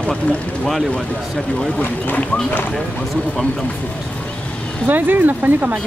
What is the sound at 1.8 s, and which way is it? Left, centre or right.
Speech, left.